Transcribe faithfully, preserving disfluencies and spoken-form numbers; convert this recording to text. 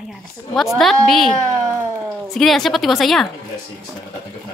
What's that be? Sige na, siya pati saya.